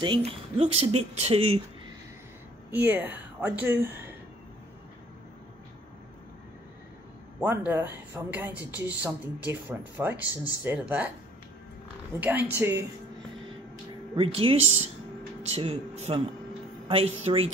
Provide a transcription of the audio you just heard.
Thing looks a bit too, yeah, I do wonder if I'm going to do something different, folks, instead of that. We're going to reduce to from A3.